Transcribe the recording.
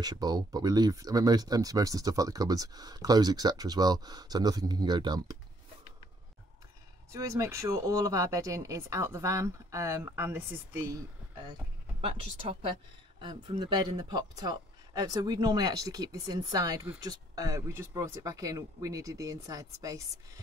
Perishable, but we leave, I mean, empty most of the stuff out the cupboards, clothes, etc. as well, so nothing can go damp. So we always make sure all of our bedding is out the van, and this is the mattress topper from the bed in the Poptop. So we'd normally actually keep this inside. We've just brought it back in. We needed the inside space.